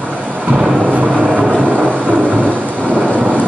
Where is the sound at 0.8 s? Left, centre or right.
Right.